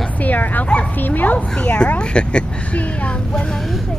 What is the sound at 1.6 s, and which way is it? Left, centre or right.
Speech, left.